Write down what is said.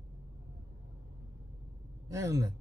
ይኸውልህ።